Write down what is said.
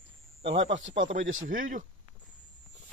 Ela vai participar também desse vídeo.